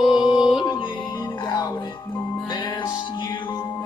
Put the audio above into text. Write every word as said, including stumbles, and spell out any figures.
Out at the mess you.